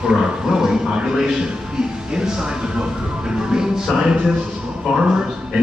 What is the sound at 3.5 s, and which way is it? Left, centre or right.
Music, centre.